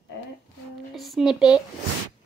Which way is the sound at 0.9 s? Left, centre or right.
Centre.